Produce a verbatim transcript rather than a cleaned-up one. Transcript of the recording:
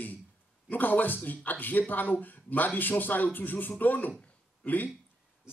Nou ka wè ak je pa nou, madichon sa yo toujou sou do nou. Li?